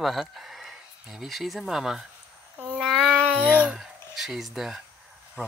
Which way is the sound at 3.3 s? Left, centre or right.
Centre.